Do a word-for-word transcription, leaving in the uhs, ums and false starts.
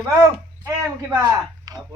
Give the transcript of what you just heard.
બહુ એ મુખીબા.